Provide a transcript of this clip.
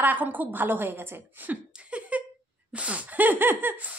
এখন খুব ভালো হয়ে গেছে।